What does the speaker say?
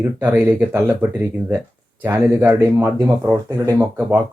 ഇരുട്ടറയിലേക്ക് തള്ളപ്പെട്ടിരിക്കുന്നത്. ചാനലുകാരുടെയും മാധ്യമ പ്രവർത്തകരുടെയും ഒക്കെ.